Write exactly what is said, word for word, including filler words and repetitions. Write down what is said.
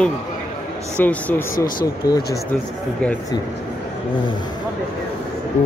So, so, so, so gorgeous, this Bugatti. Oh.